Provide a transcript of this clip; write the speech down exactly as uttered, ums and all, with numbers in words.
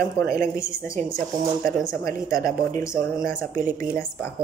Alam ko na ilang beses na siya pumunta doon sa Malita, Davao del Sur, nung nasa Pilipinas pa ako.